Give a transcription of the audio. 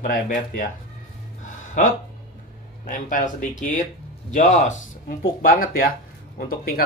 Brebet ya. Hop, nempel sedikit, jos, empuk banget ya. Untuk tingkat